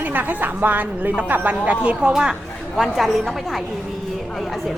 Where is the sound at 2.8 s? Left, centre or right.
Centre.